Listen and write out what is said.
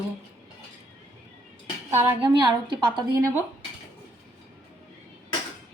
তার আগে আমি আরও একটি পাতা দিয়ে নেব।